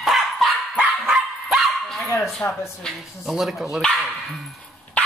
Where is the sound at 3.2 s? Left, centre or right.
Centre.